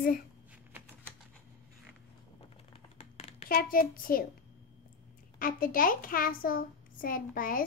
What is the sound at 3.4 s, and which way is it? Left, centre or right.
Speech, left.